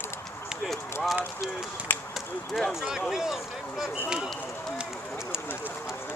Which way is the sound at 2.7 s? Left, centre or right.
Centre.